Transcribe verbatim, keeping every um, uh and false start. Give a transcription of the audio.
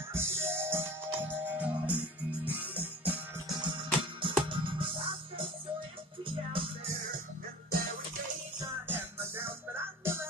I felt so empty out there, and there were days I had my doubts, but I never.